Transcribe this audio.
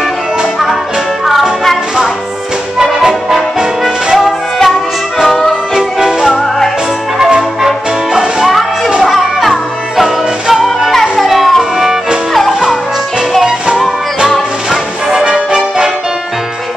You have bit of advice. Your Spanish rose isn't wise. Your cat you have found, so don't mess around. Her heart, she is cold like ice. With